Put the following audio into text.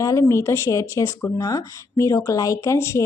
మీతో షేర్ చేసుకున్నా. మీరు ఒక like and share.